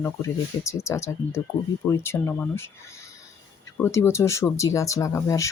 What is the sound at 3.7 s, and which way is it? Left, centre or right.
Speech, centre.